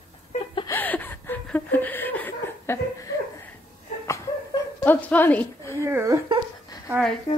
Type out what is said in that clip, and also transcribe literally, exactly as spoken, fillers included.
That's funny. Yeah. All right.